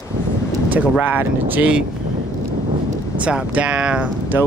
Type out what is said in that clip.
Take a ride in the Jeep, top down, door